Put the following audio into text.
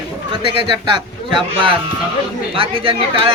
प्रत्येकाच्या टाक. शाबास. बाकीच्यांनी टाळ्या.